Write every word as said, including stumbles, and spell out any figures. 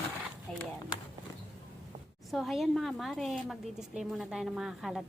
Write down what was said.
Ayan. So, ayan mga mare, magdi-display muna tayo ng mga kalat.